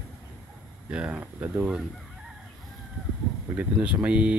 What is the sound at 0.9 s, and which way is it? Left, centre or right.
Speech, centre.